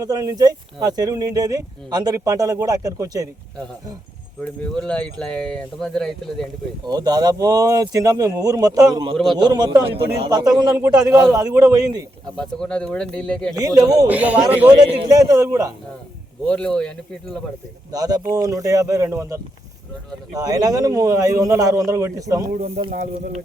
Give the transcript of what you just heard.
సంవత్సరాల నుంచి ఆ చెరువు నిండేది, అందరి పంటలు కూడా అక్కడికి వచ్చేది. ఇప్పుడు మీ ఊర్లో ఇట్లా ఎంతమంది రైతులు ఎండిపోయింది? ఓ దాదాపు చిన్న మేము ఊరు మొత్తం ఇప్పుడు ఇది పచ్చగా ఉంది అనుకుంటే అది కాదు, అది కూడా పోయింది. ఆ పచ్చకున్నది కూడా నీళ్ళు లేక నీళ్ళు లేవు. ఇక వారం రోజులు అయితే ఇట్లే అవుతుంది అది కూడా. బోర్లు ఎన్ని ఫీట్లలో పడతాయి? దాదాపు 150, 200. 200. అయినా కానీ 500, 600 కొట్టిస్తాము. 300, 400.